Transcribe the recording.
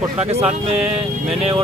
कोटड़ा के साथ में मैंने और।